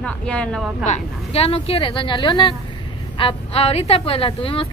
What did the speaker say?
No, ya no voy a caminar. Ya no quiere, doña Leona. Ahorita pues la tuvimos.